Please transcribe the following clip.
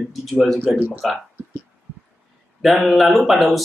Dijual juga di Mekah. Dan lalu pada